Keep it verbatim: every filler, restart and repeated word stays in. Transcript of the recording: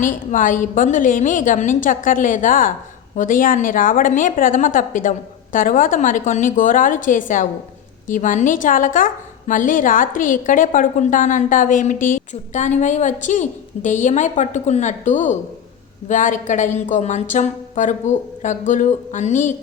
వారి ఇబ్బందులేమీ గమనించక్కర్లేదా? ఉదయాన్నే రావడమే ప్రథమ తప్పిదం. తరువాత మరికొన్ని ఘోరాలు చేశావు. ఇవన్నీ చాలక మళ్ళీ రాత్రి ఇక్కడే పడుకుంటానంటావేమిటి? చుట్టానివై వచ్చి దెయ్యమై పట్టుకున్నట్టు? వారిక్కడ ఇంకో మంచం, పరుపు, రగ్గులు అన్నీ.